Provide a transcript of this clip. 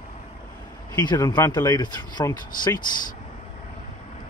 Heated and ventilated front seats.